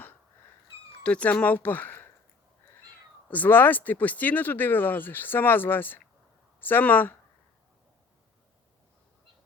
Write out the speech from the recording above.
То ця мавпа злазь, ти постійно туди вилазиш. Сама злазь. Сама.